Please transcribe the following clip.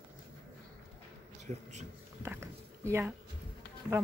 Так, я вам.